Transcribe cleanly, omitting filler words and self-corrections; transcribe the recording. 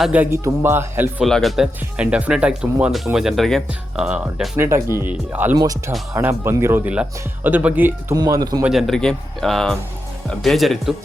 ಹಾಗಾಗಿ ತುಂಬ ಹೆಲ್ಪ್ಫುಲ್ ಆಗುತ್ತೆ. ಆ್ಯಂಡ್ ಡೆಫಿನೆಟಾಗಿ ತುಂಬ ಅಂದರೆ ತುಂಬ ಜನರಿಗೆ ಡೆಫಿನೆಟಾಗಿ ಆಲ್ಮೋಸ್ಟ್ ಹಣ ಬಂದಿರೋದಿಲ್ಲ. ಅದ್ರ ಬಗ್ಗೆ ತುಂಬ ಅಂದರೆ ತುಂಬ ಜನರಿಗೆ ಬೇಜಾರಿತ್ತು.